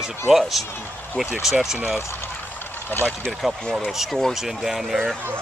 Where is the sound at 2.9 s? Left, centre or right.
Left.